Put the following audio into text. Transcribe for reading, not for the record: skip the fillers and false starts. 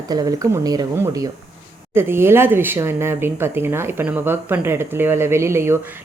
அடுத்த லெவலுக்கு முன்னேறவும் முடியும். அடுத்தது ஏழாவது விஷயம் என்ன அப்படின்னு பார்த்தீங்கன்னா, இப்போ நம்ம ஒர்க் பண்ணுற இடத்துலையோ இல்லை வெளியிலையோ.